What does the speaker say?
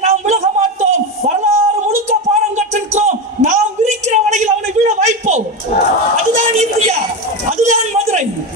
நாம் விலக மாட்டோம். வரலாறு முழுக்க பாடம் கற்றிருக்கிறோம். நாம் விரிக்கிற வலையில் அவனை விழ வைப்போம். அதுதான் இந்தியா, அதுதான் மதுரை.